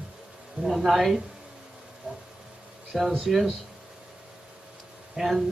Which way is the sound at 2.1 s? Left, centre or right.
Centre.